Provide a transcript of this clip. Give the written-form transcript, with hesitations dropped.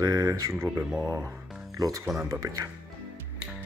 رو به ما لطف کنن و بگن.